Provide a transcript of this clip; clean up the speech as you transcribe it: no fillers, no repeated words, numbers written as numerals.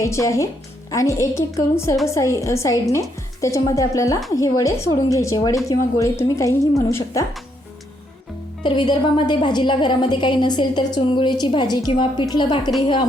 आहे आणि एक एक करून सर्व साईडने त्याच्यामध्ये आपल्याला हे वडे सोडून घ्यायचे. वडे किंवा गोळे तुम्ही काहीही म्हणू शकता. तर विदर्भामध्ये भाजीला घरामध्ये काही नसेल तर चुनगुळीची भाजी किंवा पिठलं भाकरी हे.